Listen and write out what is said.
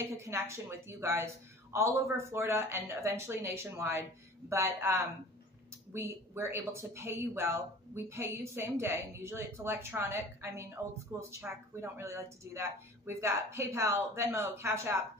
A connection with you guys all over Florida and eventually nationwide. But we're able to pay you well. We pay you same day, and usually it's electronic. I mean, old school's check. We don't really like to do that. We've got PayPal, Venmo, Cash App.